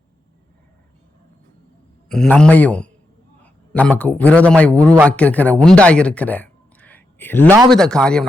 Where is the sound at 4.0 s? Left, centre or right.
Centre.